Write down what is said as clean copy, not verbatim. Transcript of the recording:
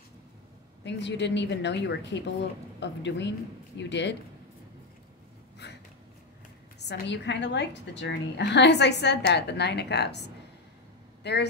Things you didn't even know you were capable of doing, you did. Some of you kind of liked the journey. As I said that, the Nine of Cups. There's